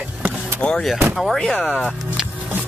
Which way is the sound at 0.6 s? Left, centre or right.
Left.